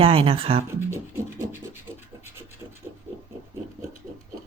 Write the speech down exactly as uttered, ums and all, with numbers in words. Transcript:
ได้นะครับ